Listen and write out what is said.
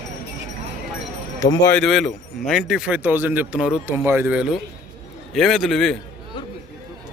95,000, 95,000 చెప్తున్నారు. 95,000. ఏమేదులు ఇవి?